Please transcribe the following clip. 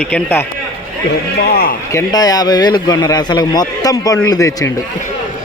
కింటా కింటా 50,000 కొన్నారు. అసలు మొత్తం పండ్లు తెచ్చిండు.